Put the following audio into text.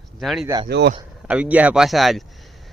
જાણીતા જો આવી ગયા પાછા આજ.